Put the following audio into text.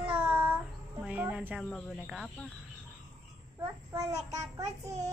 Halo. Mainan sama boneka apa? Boneka kucing.